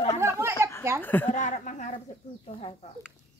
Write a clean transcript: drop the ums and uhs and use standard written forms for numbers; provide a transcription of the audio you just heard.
Bunga-bunga ya kan? Ora arep mah ngarep sik butuh ae kok.